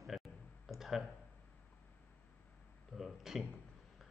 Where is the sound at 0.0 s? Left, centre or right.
Centre.